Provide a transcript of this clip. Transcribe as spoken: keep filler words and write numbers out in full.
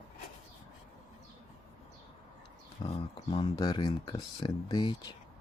Так, мандаринка сидить.